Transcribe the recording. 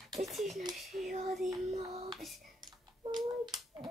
This is not see all the mobs. Oh my.